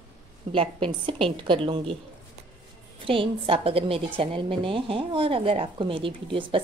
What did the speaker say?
Black paint से paint कर लूँगी। फ्रेंड्स, आप अगर मेरे चैनल में नए हैं और अगर आपको मेरी वीडियोस पसंद